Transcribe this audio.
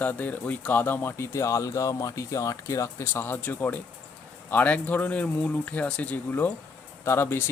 তাদের ওই কাদা মাটিতে আলগা মাটিকে আটকে রাখতে সাহায্য করে। আর এক ধরনের মূল উঠে আসে যেগুলো তারা বেশি।